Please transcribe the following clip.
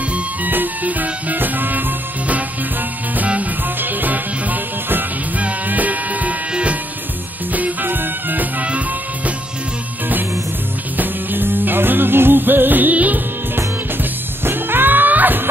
I really move, babe.